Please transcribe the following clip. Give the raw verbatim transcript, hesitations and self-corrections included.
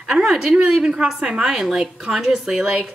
I don't know, it didn't really even cross my mind, like, consciously. Like,